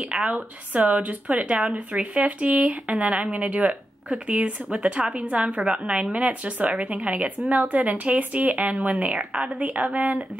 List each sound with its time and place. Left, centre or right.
0.0 s speech: right
5.6 s a woman's voice: centre
6.1 s speech: right